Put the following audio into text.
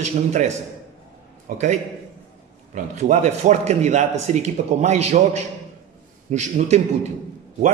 Que não interessam. Ok? Pronto. Rio Ave é forte candidato a ser a equipa com mais jogos no tempo útil. O